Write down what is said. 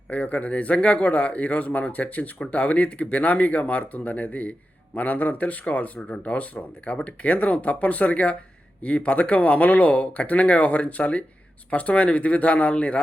యొక్క నిజంగా కూడా ఈరోజు మనం చర్చించుకుంటే అవినీతికి బినామీగా మారుతుందనేది మనందరం తెలుసుకోవాల్సినటువంటి అవసరం ఉంది. కాబట్టి కేంద్రం తప్పనిసరిగా ఈ పథకం అమలులో కఠినంగా వ్యవహరించాలి. స్పష్టమైన విధి విధానాలని.